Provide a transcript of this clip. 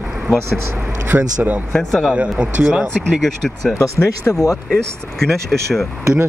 Was jetzt? Fensterrahmen. Fensterrahmen. Ja, und Türrahmen. 20 Liegestütze. Das nächste Wort ist Güneş ışığı.